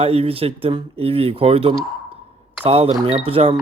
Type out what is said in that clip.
Eevee çektim. Eevee'yi koydum. Saldırımı yapacağım.